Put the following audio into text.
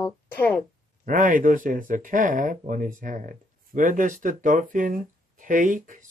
Cap. Right, also has a cap on his head. Where does the dolphin take